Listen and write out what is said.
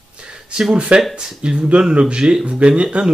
Si vous le faites, il vous donne l'objet, vous gagnez un